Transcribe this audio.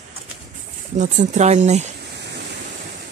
На центральной.